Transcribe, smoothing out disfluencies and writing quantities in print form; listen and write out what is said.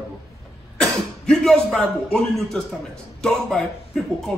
Gideon's Bible, only New Testament, done by people called.